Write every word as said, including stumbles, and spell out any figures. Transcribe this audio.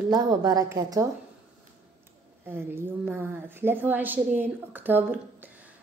الله وبركاته. اليوم ثلاثة وعشرين أكتوبر.